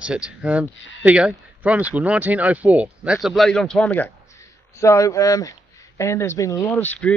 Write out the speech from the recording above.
It. Here you go, primary school, 1904. That's a bloody long time ago. So, and there's been a lot of spirit.